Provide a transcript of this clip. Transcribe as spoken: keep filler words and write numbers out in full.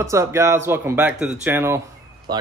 What's up, guys? Welcome back to the channel. Like